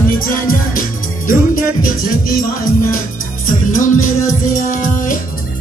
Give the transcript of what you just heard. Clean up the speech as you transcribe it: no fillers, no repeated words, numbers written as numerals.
जाना ढूंढे तुझे दीवाना, सपनों में रोज आए।